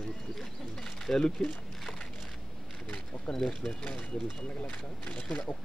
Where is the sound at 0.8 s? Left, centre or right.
Centre.